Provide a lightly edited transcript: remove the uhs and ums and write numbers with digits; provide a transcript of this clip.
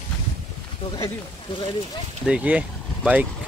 देखिए बाइक।